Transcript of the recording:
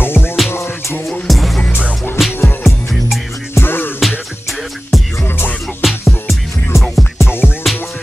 All eyes on me.